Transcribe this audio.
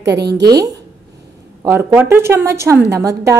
करेंगे और 1/4 चम्मच हम नमक डाल।